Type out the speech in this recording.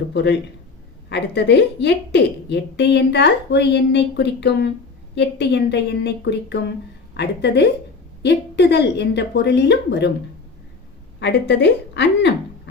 பொருள். அடுத்தது 8. 8 என்றால் ஒரு எண்ணை குறிக்கும். 8 என்ற எண்ணை குறிக்கும். அடுத்தது எட்டுதல் என்ற பொருளிலும் வரும். அடுத்தது அன்னம்.